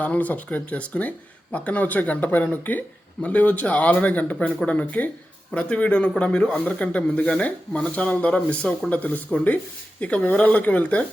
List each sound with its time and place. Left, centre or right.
0.0 s speech: centre